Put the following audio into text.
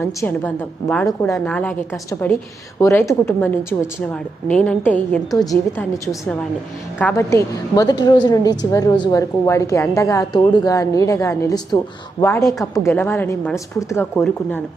మంచి అనుబంధం. వాడు కూడా నాలాగే కష్టపడి ఓ రైతు కుటుంబం నుంచి వచ్చినవాడు. నేనంటే ఎంతో జీవితాన్ని చూసిన వాడిని. కాబట్టి మొదటి రోజు నుండి చివరి రోజు వరకు వాడికి అండగా, తోడుగా, నీడగా నిలుస్తూ వాడే కప్పు గెలవాలని మనస్ఫూర్తిగా కోరుకున్నాను.